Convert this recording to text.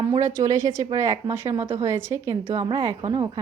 আম্মুরা চলে এসেছে প্রায় এক মাসের মতো হয়েছে, কিন্তু আমরা এখনও ওখানে।